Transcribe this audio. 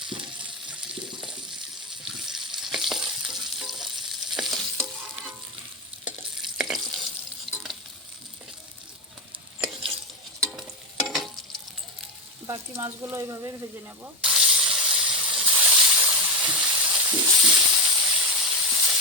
বাকি মাছগুলো এইভাবে ভেজে নেব।